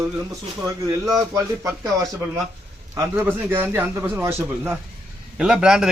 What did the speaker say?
ரொம்ப சூப்பராக இருக்குது. எல்லா குவாலிட்டியும் பக்கா வாஷபிள்மா. 100% guarantee, 100% washable தான். எல்லாம் பிராண்டட்.